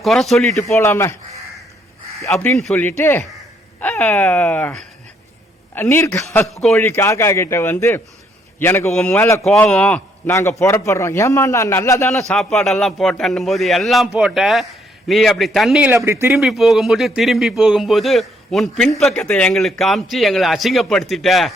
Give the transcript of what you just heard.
குறை சொல்லிட்டு போகலாமே அப்படின்னு சொல்லிட்டு நீர் கோழி காக்கா கிட்ட வந்து, எனக்கு உன் மேலே கோபம், நாங்கள் புறப்படுறோம். ஏம்மா நான் நல்லா தானே சாப்பாடெல்லாம் போட்டேன்னும் போது, எல்லாம் போட்டேன், நீ அப்படி தண்ணியில் அப்படி திரும்பி போகும்போது உன் பின்பக்கத்தை எங்களுக்கு காமிச்சு எங்களை அசிங்கப்படுத்திட்ட.